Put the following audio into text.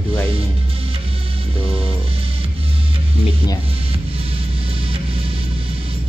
Dua ini untuk mic-nya.